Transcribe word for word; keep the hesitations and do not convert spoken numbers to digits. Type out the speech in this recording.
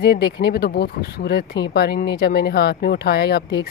देखने में तो बहुत खूबसूरत थी, पर इन्हें जब मैंने हाथ में उठाया, आप देख।